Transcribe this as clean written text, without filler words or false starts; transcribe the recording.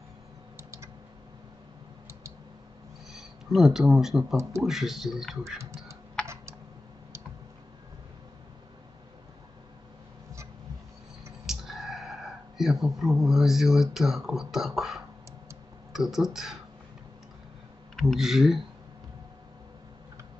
Ну, это можно попозже сделать, в общем-то. Я попробую сделать так, вот так. Вот этот G.